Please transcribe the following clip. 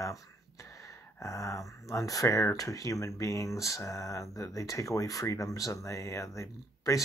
unfair to human beings. They take away freedoms, and they basically.